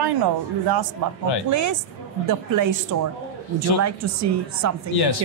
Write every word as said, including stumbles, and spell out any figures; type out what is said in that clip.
Final, last but not Right. least, the Play Store. Would you So- like to see something Yes.